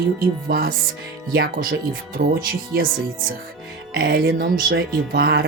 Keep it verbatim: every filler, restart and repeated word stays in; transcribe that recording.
и в вас, якоже и в прочих языцех, эллином же и.